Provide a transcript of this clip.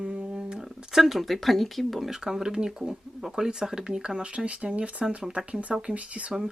W centrum tej paniki, bo mieszkam w Rybniku, w okolicach Rybnika, na szczęście nie w centrum takim całkiem ścisłym.